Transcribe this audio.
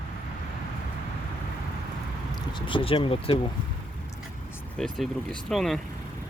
Przejdziemy do tyłu z tej drugiej strony.